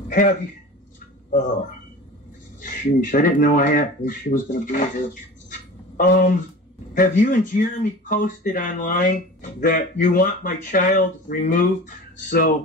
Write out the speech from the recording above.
Have you? Oh, sheesh, I didn't know she was going to be here. Have you and Jeremy posted online that you want my child removed so